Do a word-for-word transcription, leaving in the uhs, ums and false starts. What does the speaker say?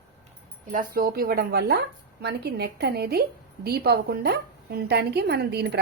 ఇలా స్లోప్ ఇవ్వడం వల్ల మనకి నెక్ అనేది డీప్ అవ్వకుండా ఉండటానికి మనం దీని.